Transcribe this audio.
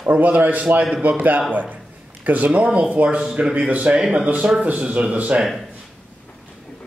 or whether I slide the book that way. Because the normal force is going to be the same and the surfaces are the same.